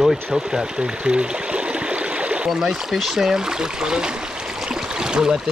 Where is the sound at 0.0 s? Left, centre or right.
Centre.